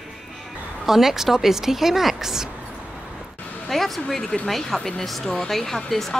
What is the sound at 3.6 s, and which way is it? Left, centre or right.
Speech, centre.